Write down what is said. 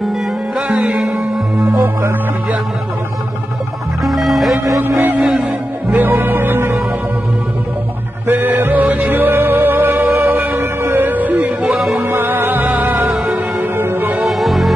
Caen hojas y llantos en los meses de otoño, pero yo te sigo amando.